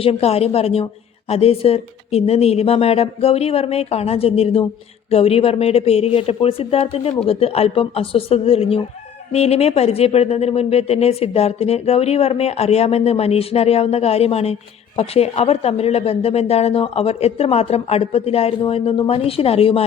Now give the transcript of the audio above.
കാര്യം പറഞ്ഞു. അതേ സർ, ഇന്ന് നീലിമ മാഡം ഗൗരി വർമ്മയെ കാണാൻ ചെന്നിരുന്നു. ഗൗരി വർമ്മയുടെ പേര് കേട്ടപ്പോൾ സിദ്ധാർത്ഥിന്റെ മുഖത്ത് അല്പം അസ്വസ്ഥത തെളിഞ്ഞു. നീലിമയെ പരിചയപ്പെടുന്നതിന് മുൻപേ തന്നെ സിദ്ധാർത്ഥിന് ഗൗരി വർമ്മയെ അറിയാമെന്ന് മനീഷിനറിയാവുന്ന കാര്യമാണ്. പക്ഷേ അവർ തമ്മിലുള്ള ബന്ധം എന്താണെന്നോ അവർ എത്രമാത്രം അടുപ്പത്തിലായിരുന്നോ എന്നൊന്നും മനീഷിന് അറിയുമായിരുന്നില്ല.